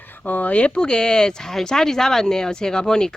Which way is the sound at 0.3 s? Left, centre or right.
Left.